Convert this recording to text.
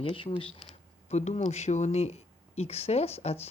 Я чомусь подумав, що вони XS, а ці.